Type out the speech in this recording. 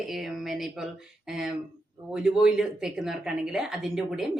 പിന്നെ ഇപ്പോൾ olive oil തേക്കുന്നവർക്കാണെങ്കിൽ അതിന്റെ കൂടെയും.